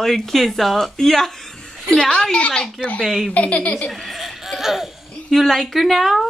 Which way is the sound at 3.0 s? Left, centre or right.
Centre.